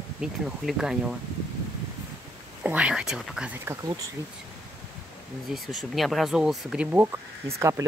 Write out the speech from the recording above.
Видите, нахулиганила. Ой, хотела показать, как лучше, видите. Здесь, чтобы не образовывался грибок, не скапливался.